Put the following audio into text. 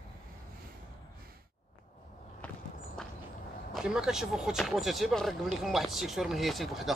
كما كتشوفوا خوتي خواتاتي، باغي نركب لكم واحد ال secteur من هيتين وحده.